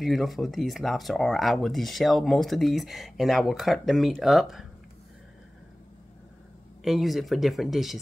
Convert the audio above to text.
Beautiful these lobster are. I will deshell most of these and I will cut the meat up and use it for different dishes.